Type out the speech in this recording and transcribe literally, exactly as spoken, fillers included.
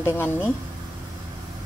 Dengan mie.